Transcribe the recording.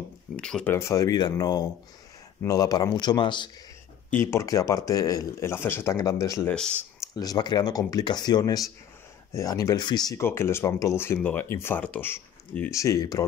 Su esperanza de vida no da para mucho más y porque aparte el hacerse tan grandes les va creando complicaciones a nivel físico que les van produciendo infartos. Y sí,